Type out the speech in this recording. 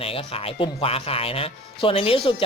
นก็ขายปุ่มขวาขายนะ ส่วนอันนี้รู้สึกจะ